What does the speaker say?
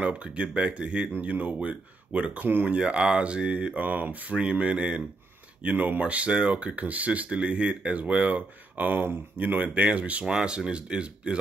Could get back to hitting, you know, with Acuna, Ozzie, Freeman, and, you know, Marcell could consistently hit as well. You know, and Dansby Swanson is